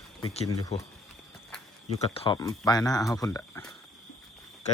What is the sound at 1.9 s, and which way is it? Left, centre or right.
Speech, centre.